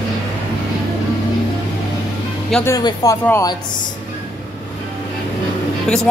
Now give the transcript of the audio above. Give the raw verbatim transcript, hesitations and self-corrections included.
You're doing it with five rides. Because